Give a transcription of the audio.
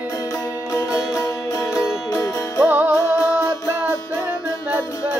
Po ta them me të.